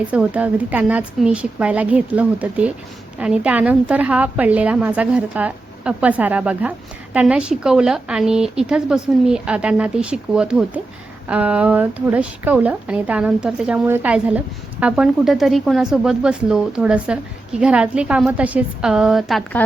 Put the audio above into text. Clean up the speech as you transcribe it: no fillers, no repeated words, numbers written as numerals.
होतं, अगदी त्यांनाच मी शिकवायला घेतलं होतं ते. आणि त्यानंतर हा पडलेला माझा घरचा पसारा बघा. त्यांना शिकवलं आणि इथंच बसून मी त्यांना ते शिकवत होते. थोडं शिकवलं आणि त्यानंतर त्याच्यामुळे काय झालं, आपण कुठेतरी कोणासोबत बसलो थोडंसं की घरातली कामं तसेच तात्काळ.